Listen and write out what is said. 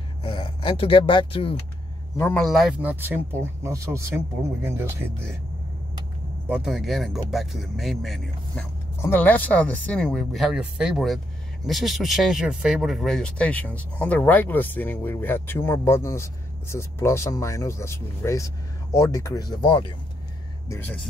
And to get back to normal life, not simple, not so simple, we can just hit the button again and go back to the main menu. Now, on the left side of the steering wheel, we have your favorite. And this is to change your favorite radio stations. On the right of the steering wheel, we have two more buttons. This is plus and minus. That's will raise or decrease the volume. There's a